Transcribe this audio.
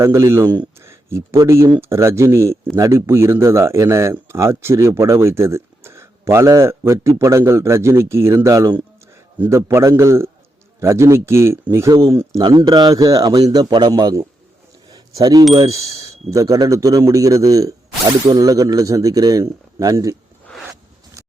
படங்களிலும் இப்படியும் ரஜினி நடிப்பு இருந்ததா என ஆச்சரியப்பட வைத்தது. பல வெற்றி படங்கள் ரஜினிக்கு இருந்தாலும் இந்த படங்கள் ரஜினிக்கு மிகவும் நன்றாக அமைந்த படமாகும். சரி வர்ஸ், இந்த கண்டனத்துடன் முடிகிறது. அடுத்த ஒரு நல்ல கண்டனை சந்திக்கிறேன். நன்றி.